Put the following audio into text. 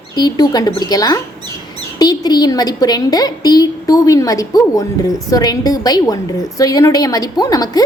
T2 கண்டுபிடிக்கலாம். T3யின் மதிப்பு 2, T2வின் மதிப்பு 1. ஸோ 2/1. ஸோ இதனுடைய மதிப்பும் நமக்கு